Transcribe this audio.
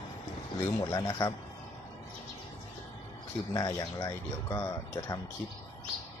รื้อหมดแล้วนะครับ คืบหน้าอย่างไรเดี๋ยวก็จะทำคลิป